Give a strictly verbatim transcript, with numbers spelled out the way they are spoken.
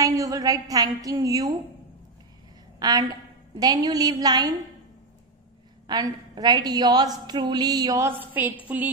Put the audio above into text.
You will write thanking you, and then you leave line and write yours truly, yours faithfully.